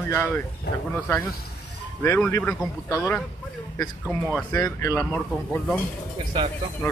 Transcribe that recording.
Ya de algunos años, leer un libro en computadora es como hacer el amor con condón. Exacto.